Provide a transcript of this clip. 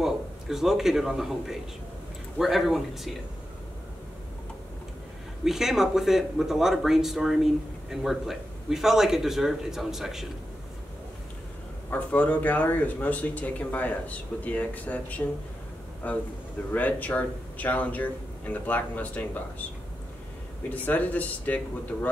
Quote is located on the homepage, where everyone can see it. We came up with it with a lot of brainstorming and wordplay. We felt like it deserved its own section. Our photo gallery was mostly taken by us, with the exception of the red Challenger and the black Mustang Boss. We decided to stick with the